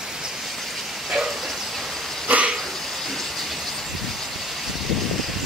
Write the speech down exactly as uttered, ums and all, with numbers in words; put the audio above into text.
(no speech)